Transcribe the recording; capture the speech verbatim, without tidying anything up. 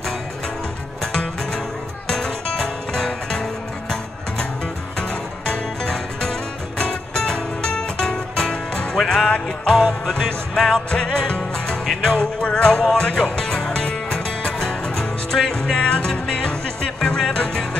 When I get off of this mountain, you know where I wanna go. Straight down the Mississippi River to the